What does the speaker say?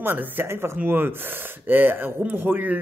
Mann, das ist ja einfach nur rumheulen.